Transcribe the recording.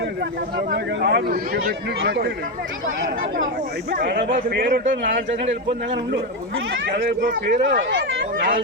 పేరు ఉంటుంది, 4 సెకండ్లు వెళ్ళిపోతుంది కానీ ఉండు. పేరు.